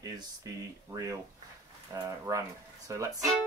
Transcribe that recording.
Is the real run. So let's.